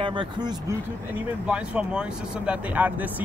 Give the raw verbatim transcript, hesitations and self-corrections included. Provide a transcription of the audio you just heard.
Camera, cruise, Bluetooth, and even blind spot monitoring system that they added this year.